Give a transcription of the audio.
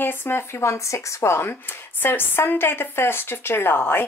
Here's Smurfy 161. So Sunday the 1st of July.